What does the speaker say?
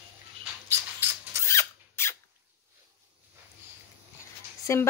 Simba.